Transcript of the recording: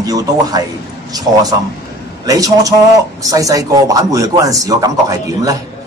要都係初心。你初初細細個玩玩具嗰陣時，個感覺係點呢？